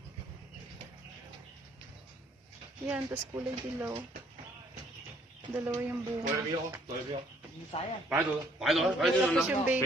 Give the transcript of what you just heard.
Yan, tas kulay dilaw. Dalawa yung bunga. 擺度啦，擺度啦，擺度啦。 Tapos yung baby.